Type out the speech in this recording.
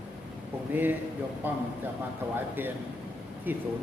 พรุ่งนี้โยมป้อมจะมาถวายเพลที่ศูนย์